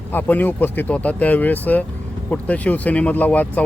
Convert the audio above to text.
आपणही उपस्थित होता त्यावेळेस कुठं शिवसेनेमधला वाद.